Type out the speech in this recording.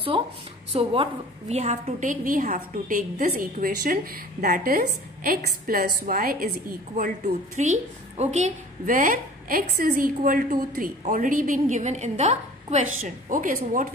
So what we have to take? We have to take this equation, that is x plus y is equal to 3, okay, where x is equal to 3 already been given in the question. Okay, so what